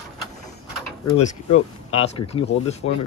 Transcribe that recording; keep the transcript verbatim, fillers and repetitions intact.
Earlis, oh, Oscar, can you hold this for me?